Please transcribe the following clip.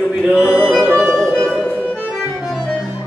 Mirar.